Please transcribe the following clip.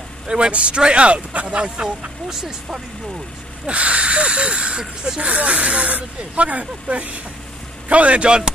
It went straight up. And I thought, what's this funny noise? Okay. Come on then, John.